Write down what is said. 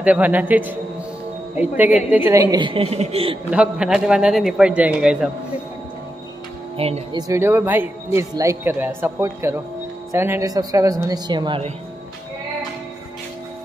बनाते इतने के इतने चलेंगे, ब्लॉग बनाते बनाते निपट जाएंगे गाइस हम। एंड इस वीडियो में भाई प्लीज़ लाइक करो यार, सपोर्ट करो। 700 सब्सक्राइबर्स होने चाहिए हमारे।